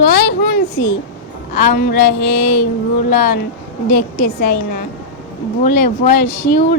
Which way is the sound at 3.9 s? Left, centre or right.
Left.